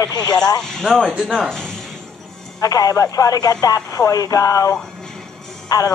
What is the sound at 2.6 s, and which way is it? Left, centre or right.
Speech, left.